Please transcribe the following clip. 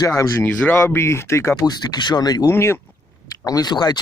Że nie zrobi tej kapusty kiszonej. U mnie, słuchajcie,